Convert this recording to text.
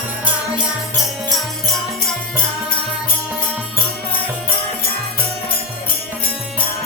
बाया संतांचा सन्मान.